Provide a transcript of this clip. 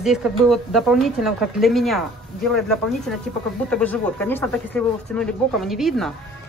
Здесь как бы вот дополнительно, как для меня, делает дополнительно, типа как будто бы живот. Конечно, так если вы его втянули боком, не видно.